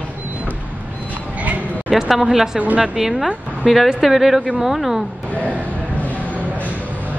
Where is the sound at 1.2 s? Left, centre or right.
Right.